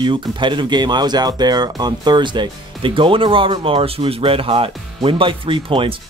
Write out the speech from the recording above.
Competitive game. I was out there on Thursday. They go into Robert Morris, who is red hot, win by 3 points.